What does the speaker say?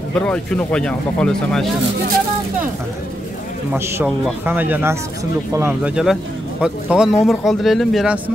Bir oy kuni qolgan, xudo xolasa mashina. Mashalloh, hammaga nasib qilsin deb qolamiz akalar. Tog'a, nomer qoldiraylik, berasizmi?